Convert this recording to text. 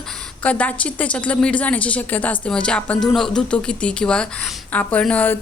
कदाचित त्याच्यातलं मीठ जाण्याची शक्यता असते. म्हणजे आपण धुतो किती किंवा आपण.